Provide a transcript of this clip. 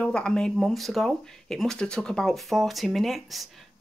That I made months ago. It must have took about 40 minutes.